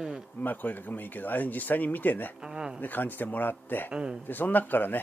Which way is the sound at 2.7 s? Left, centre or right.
Left.